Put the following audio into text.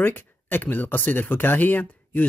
أكمل القصيدة الفكاهية.